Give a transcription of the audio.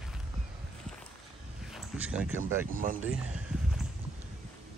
He's going to come back Monday.